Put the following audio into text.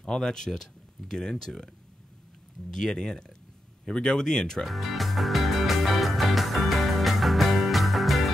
All that shit. Get into it. Get in it. Here we go with the intro.